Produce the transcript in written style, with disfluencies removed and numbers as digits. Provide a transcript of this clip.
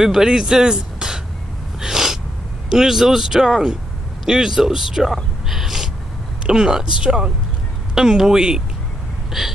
Everybody says, you're so strong. You're so strong. I'm not strong. I'm weak.